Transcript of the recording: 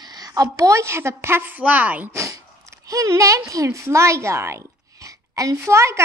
A boy has a pet fly. He named him Fly Guy. And Fly Guy